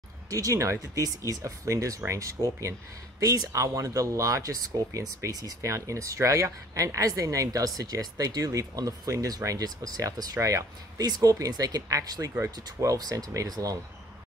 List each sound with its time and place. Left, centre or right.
0.3 s speech: right
13.3 s speech: right